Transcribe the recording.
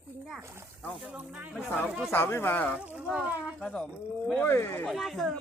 กินยาก ผู้สาวไม่มาเหรอ ผสม โอ้ย มาเสิร์ฟ